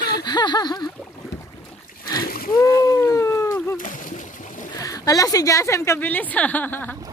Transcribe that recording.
Woo! Ala si Jasem kabilis.